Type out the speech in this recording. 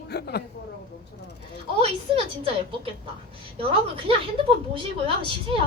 있으면 진짜 예뻤겠다. 여러분 그냥 핸드폰 보시고요. 쉬세요.